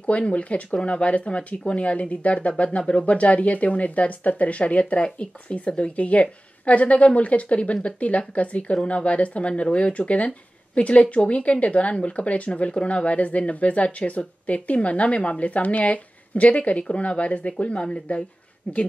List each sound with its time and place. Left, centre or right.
0.3 s speech: left